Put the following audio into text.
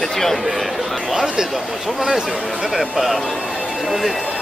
違うんで、もうある程度はもうしょうがないですよね。だからやっぱ自分で。